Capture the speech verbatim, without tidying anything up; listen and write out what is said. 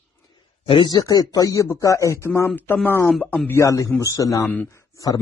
रिज़्क़ तय्यब का एहतमाम तमाम अम्बिया अलैहिमुस्सलाम।